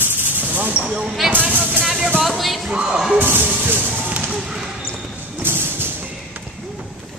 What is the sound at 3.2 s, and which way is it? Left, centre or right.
Music, right.